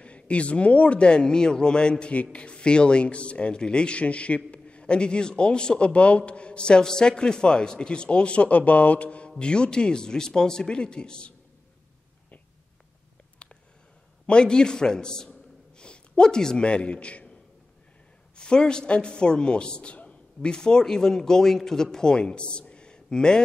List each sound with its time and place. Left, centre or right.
0.0 s a man's voice: left
13.4 s a sound: left
14.2 s a man's voice: centre
18.3 s a man's voice: centre